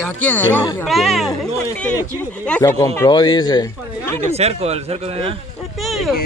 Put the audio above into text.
Tiene. Lo compró, dice. Del cerco de allá.